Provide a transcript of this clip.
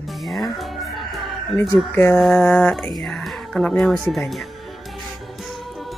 Ya. Ini juga ya knopnya masih banyak.